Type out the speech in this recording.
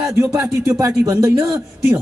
यो party त्यो party भन्दैन। ती।